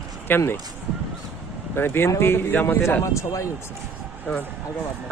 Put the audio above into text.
কেমনে? মানে বিএনপি জামাতেরা জামাত সবাই হচ্ছে। হ্যাঁ। আর বাদ।